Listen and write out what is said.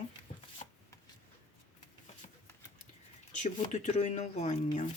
Чи будуть руйнування?